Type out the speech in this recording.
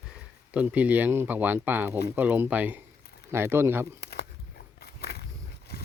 ต้นพี่เลี้ยงผักหวานป่าผมก็ล้มไป หลายต้นครับ